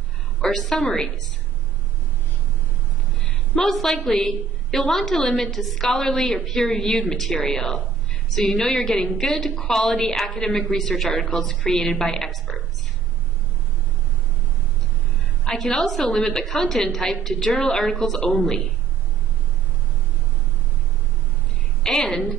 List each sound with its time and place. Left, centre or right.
0.5 s a woman's voice: centre
3.2 s a sound: left
3.6 s a woman's voice: centre
11.1 s a man's voice: left
11.3 s a woman's voice: centre
12.3 s a woman's voice: centre
15.5 s a woman's voice: centre
21.8 s a woman's voice: centre